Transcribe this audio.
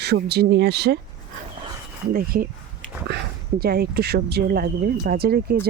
সবজি নিয়ে আসে, দেখি যাই, একটু সবজিও লাগবে। বাজারে কে।